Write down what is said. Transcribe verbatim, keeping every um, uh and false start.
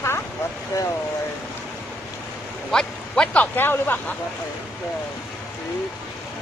คะ วัดแก้วอะไร วัดวัดเกาะแก้วหรือเปล่าคะ วัดไอ้แก้วสี